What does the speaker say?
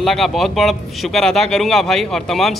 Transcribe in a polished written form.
अल्लाह का बहुत बड़ा शुक्र अदा करूँगा भाई। और तमाम।